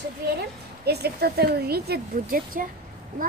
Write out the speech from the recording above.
Двери. Если кто-то увидит, будет.